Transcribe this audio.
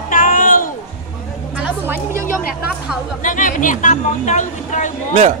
ទៅ ឥឡូវប្រហែលយើងយកម្នាក់10ត្រូវ ហ្នឹងហើយម្នាក់10ហ្មងទៅវាត្រូវហ្មង។ នេះ។